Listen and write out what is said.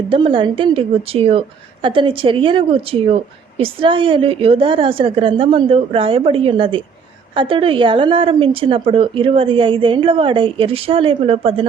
యుద్ధములంటింటి గూర్చియు అతని చర్యను గూర్చియు ఇశ్రాయేలు యూదారాజుల గ్రంథమందు వ్రాయబడి ఉన్నది. అతడు ఏలనారంభించినప్పుడు 25 ఏండ్ల వాడై యెరూషలేములో 14.